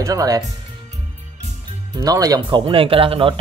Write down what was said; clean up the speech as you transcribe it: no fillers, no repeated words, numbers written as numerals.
Rất là đẹp. Nó là dòng khủng nên cái đó nó.